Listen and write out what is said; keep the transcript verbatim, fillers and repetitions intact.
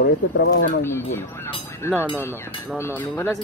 Por este trabajo no hay ninguno. No, no, no, no, no, ninguna.